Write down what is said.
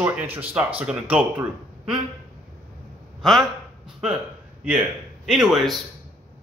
Short interest stocks are going to go through? Huh? Yeah. Anyways.